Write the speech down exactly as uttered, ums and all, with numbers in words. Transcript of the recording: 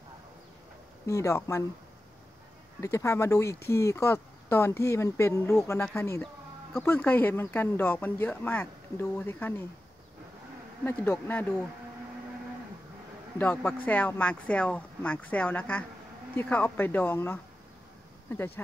นี่ดอกมัน เดี๋ยวจะพามาดูอีกทีก็ตอนที่มันเป็นลูกแล้วนะคะนี่ ก็เพิ่งเคยเห็นเหมือนกันดอกมันเยอะมาก ดูสิคะนี่ น่าจะดกน่าดู ดอกบักแซวหมากแซวหมากแซวนะคะ ที่เขาเอาไปดองเนาะ น่าจะใช่